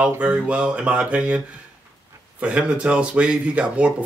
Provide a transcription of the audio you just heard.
Out very well, in my opinion. For him to tell Swave he got more